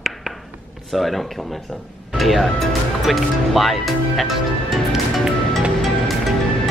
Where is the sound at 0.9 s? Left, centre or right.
Centre.